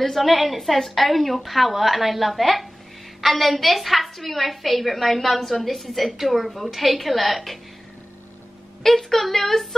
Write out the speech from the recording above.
On it, and it says own your power, and I love it. And then this has to be my favourite, my mum's one. This is adorable. Take a look. It's got little